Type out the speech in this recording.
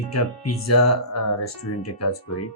একটা পিৎজা রেস্টুরেন্টে কাজ করি।